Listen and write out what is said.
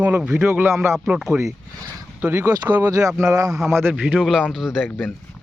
ভিডিওগুলো আমরা আপলোড করি। তো রিকোয়েস্ট করবো যে আপনারা আমাদের ভিডিওগুলো অন্তত দেখবেন।